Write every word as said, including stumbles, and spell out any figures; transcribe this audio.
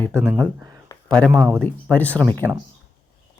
നിങ്ങൾ പരമാവധി പരിശ്രമിക്കണം.